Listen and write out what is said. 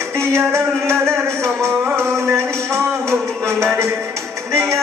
Deyərəm mən hər zaman Əli şahımdır mənim.